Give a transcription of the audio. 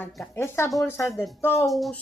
Esta bolsa es de Tous.